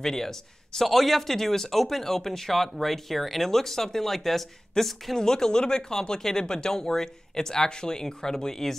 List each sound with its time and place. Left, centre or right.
0.0 s speech: centre
0.8 s speech: centre
5.1 s speech: centre